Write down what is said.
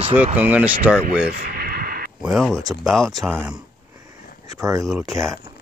Hook I'm gonna start with. Well, it's about time. It's probably a little cat.